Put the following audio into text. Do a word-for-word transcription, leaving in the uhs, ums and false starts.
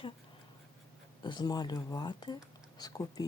Змалювати, скопіювати.